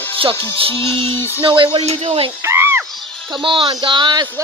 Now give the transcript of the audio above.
Chuck E. Cheese. No, wait, what are you doing? Ah! Come on, guys.